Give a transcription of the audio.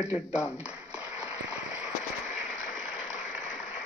It done.